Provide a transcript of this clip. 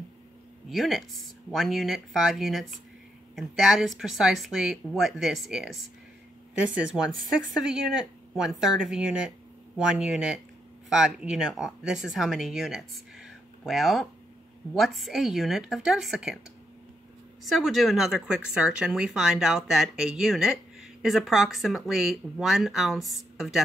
Units, 1 unit, 5 units, and that is precisely what this is. This is 1/6 of a unit, 1/3 of a unit, 1 unit, 5, you know, this is how many units. Well, what's a unit of desiccant? So we'll do another quick search and we find out that a unit is approximately 1 ounce of desiccant.